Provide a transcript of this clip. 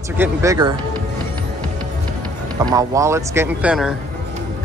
Are getting bigger, but my wallet's getting thinner.